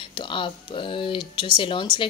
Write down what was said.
तो आप जो सैलून सेलेक्ट।